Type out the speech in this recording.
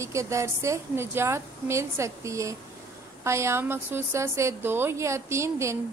के दर्द से निजात मिल सकती है। अय्याम मखसूसा से 2 या 3 दिन।